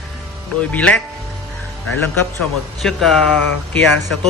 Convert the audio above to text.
Đôi bi led. Đấy, nâng cấp cho một chiếc Kia Seltos.